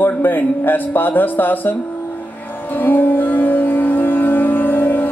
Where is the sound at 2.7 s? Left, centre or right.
Left.